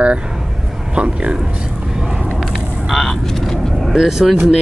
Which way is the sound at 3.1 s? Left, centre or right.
Centre.